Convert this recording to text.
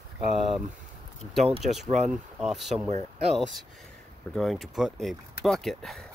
Don't just run off somewhere else. We're going to put a bucket.